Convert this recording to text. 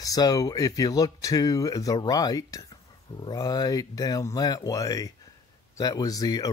So if you look to the right, right down that way, that was the